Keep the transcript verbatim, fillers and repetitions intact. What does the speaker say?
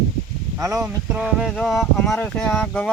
હાલો મિત્રો, હવે જો અમારે છે આ ગવા.